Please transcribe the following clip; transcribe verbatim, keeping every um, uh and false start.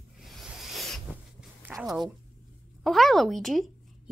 Hello. Oh, hi, Luigi.